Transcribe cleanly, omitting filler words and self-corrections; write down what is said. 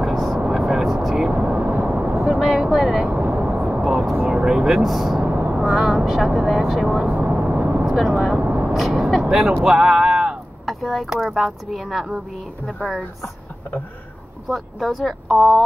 Because my fantasy team. Who did Miami play today? The Baltimore Ravens. Wow, I'm shocked that they actually won. It's been a while. Been a while. I feel like we're about to be in that movie, The Birds. Look, those are all